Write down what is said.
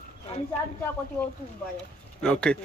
Ani isaa bichaa qotiyootu hin baay'atu. Okay.